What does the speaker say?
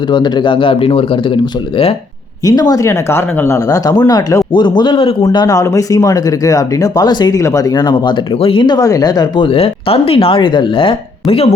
வந்துட்டு இருக்காங்க அப்படின்னு ஒரு கருத்து கணிப்பு சொல்லுது. இந்த மாதிரியான காரணங்கள்னால தான் தமிழ்நாட்டில் ஒரு முதல்வருக்கு உண்டான ஆளுமை சீமானுக்கு இருக்கு அப்படின்னு பல செய்திகளை பார்த்தீங்கன்னா நம்ம பார்த்துட்டு இருக்கோம். இந்த வகையில் தற்போது தந்தி நாளிதழில் மிக